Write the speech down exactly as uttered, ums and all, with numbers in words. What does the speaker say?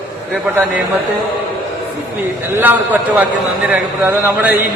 പ്രിയപ്പെട്ട നിയമത്ത്, C P, എല്ലാവർക്കും ഒറ്റ വാക്കിൽ നന്ദി രേഖപ്പെടുത്തുക. അത് നമ്മുടെ ഈ.